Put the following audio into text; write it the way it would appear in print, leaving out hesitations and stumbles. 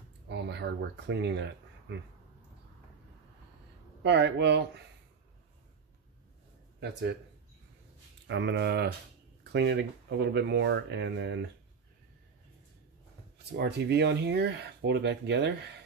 All my hard work cleaning that. All right, well, that's it. I'm gonna clean it a little bit more and then put some RTV on here, bolt it back together.